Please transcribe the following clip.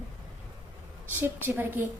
Ship చివరికి.